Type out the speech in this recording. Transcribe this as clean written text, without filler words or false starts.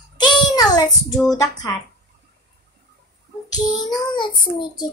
Okay, now let's draw the cat. Okay, now let's make it.